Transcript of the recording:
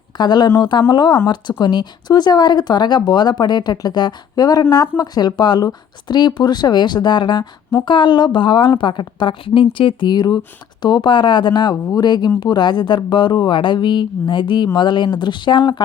కథలను తమలో అమర్చుకొని చూసేవారికి త్వరగా బోధపడేటట్లుగా వివరణాత్మక శిల్పాలు, స్త్రీ పురుష వేషధారణ, ముఖాల్లో భావాలను ప్రకటించే తీరు, స్తూపారాధన, ఊరేగింపు, రాజదర్బారు, అడవి, నది మొదలైన దృశ్యాలను.